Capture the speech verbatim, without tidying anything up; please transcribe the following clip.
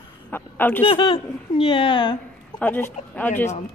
I'll just... Yeah. I'll just... I'll just... Yeah, Mum.